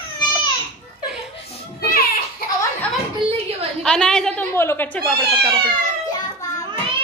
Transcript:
अमन अमन। अनायजा तुम बोलो, कच्चे पापड़ पक्का पापड़।